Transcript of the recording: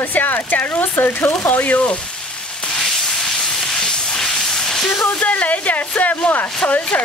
香，加入生抽、蚝油，最后再来一点蒜末，炒一炒。